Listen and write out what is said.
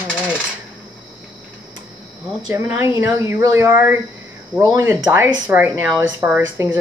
All right. Well, Gemini, you know, you really are rolling the dice right now as far as things are